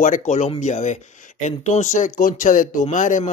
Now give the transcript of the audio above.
Jugar Colombia B. Entonces, concha de tu madre.